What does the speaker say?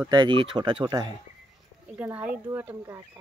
होता है जी, ये छोटा छोटा है। गंधारी दो आइटम का आता है।